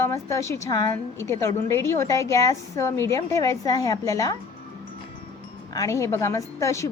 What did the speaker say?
मस्त अशी छान इथे तळून रेडी होत आहे. गॅस मीडियम ठेवायचा आहे आपल्याला. आणि हे बघा, मस्त अशी.